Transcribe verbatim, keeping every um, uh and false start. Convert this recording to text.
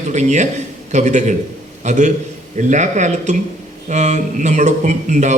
തുടങ്ങിയ കവിതകൾ അത് എല്ലാ കാലത്തും നമ്മുടെ ഒപ്പം ഉണ്ടാവും.